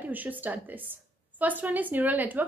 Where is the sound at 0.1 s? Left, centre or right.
Right.